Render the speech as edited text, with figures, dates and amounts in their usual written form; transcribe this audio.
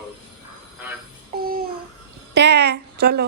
চলো।